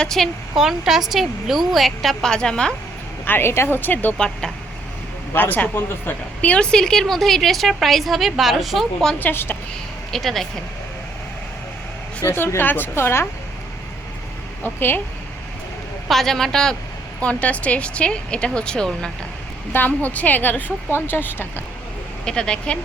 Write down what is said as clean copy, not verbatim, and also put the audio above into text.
পাচ্ছেন কন্ট্রাস্টে ব্লু একটা পাজামা, আর এটা হচ্ছে দোপাট্টা। 1250 টাকা। পিওর সিল্কের মধ্যে এই ড্রেসটার প্রাইস হবে 1250 টাকা। এটা দেখেন সুতোর কাজ করা। ওকে, পাজামাটা কন্ট্রাস্টে এসছে, এটা হচ্ছে ওড়নাটা। দাম হচ্ছে 1150 টাকা। এটা দেখেন।